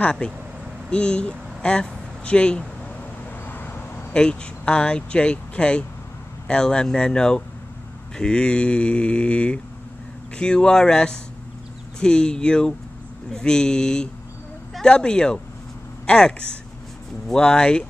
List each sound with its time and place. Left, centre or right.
0.0 s speech: centre
3.4 s vehicle: left
4.1 s speech: centre
8.2 s mantra: centre
10.3 s speech: centre